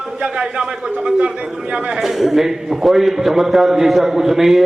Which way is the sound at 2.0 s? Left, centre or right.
Centre.